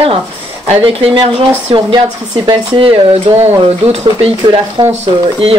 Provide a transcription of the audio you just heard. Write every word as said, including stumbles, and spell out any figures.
Avec l'émergence, si on regarde ce qui s'est passé dans d'autres pays que la France et